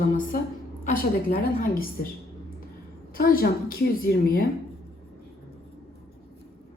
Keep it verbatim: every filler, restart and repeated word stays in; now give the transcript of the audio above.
Aşağıdakilerden hangisidir? Tanjant iki yüz yirmiye.